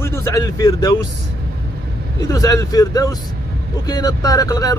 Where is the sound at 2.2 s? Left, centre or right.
Centre.